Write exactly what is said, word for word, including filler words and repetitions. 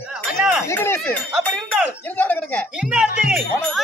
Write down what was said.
அண்ணா English. அப்படி இருந்தால் இருந்தாலும் கிடங்க. என்ன அர்த்தம்?